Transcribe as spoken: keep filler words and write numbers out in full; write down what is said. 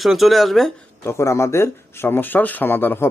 চলে আসবে, তখন আমাদের সমস্যার সমাধান হবে।